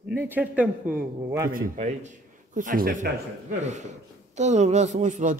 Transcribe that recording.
Ne certăm cu oamenii pe aici. Cu cine? Așteptați jos, vă rog frumos. Da, vreau să mă știu la.